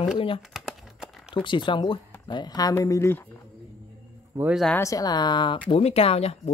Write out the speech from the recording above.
Mũi nhá. Thuốc xịt xoang mũi. Đấy, 20 ml. Với giá sẽ là 40k nhá.